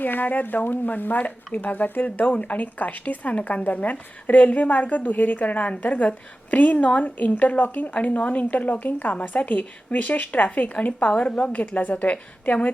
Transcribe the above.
येणाऱ्या दौंड मनमाड विभागातील दौंड आणि काष्टी स्थानकांदरम्यान रेल्वे मार्ग दुहेरीकरणाअंतर्गत pre non interlocking आणि नॉन इंटरलॉकिंग कामासाठी विशेष ट्रॅफिक आणि पॉवर ब्लॉक घेतला जातोय. त्यामुळे.